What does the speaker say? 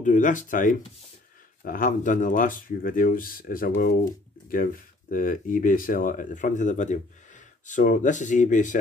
Do this time that I haven't done in the last few videos is I will give the eBay seller at the front of the video. So this is eBay.